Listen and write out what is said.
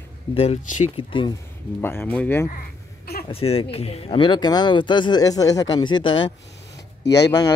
Del chiquitín. Vaya, muy bien. Así de que a mí lo que más me gustó es esa camisita, ¿eh? Y ahí van a